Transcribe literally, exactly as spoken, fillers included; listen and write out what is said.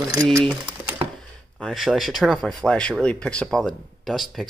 The actually, I should turn off my flash. It really picks up all the dust picks.